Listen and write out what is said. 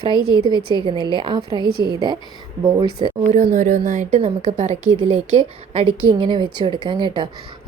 Fry ചെയ്ത് വെച്ചേക്കുന്നില്ലേ, ആ fry ചെയ്ത ബോൾസ് ഓരോന്നോരോന്നായിട്ട് നമുക്ക് പറക്കി ഇതിലേക്ക് അടുക്കി ഇങ്ങനെ വെച്ച് കൊടുക്കാം കേട്ടോ.